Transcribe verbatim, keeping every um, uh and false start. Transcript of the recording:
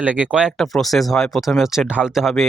লাগে, কয়েকটা প্রসেস হয়। প্রথমে হচ্ছে ঢালতে হবে।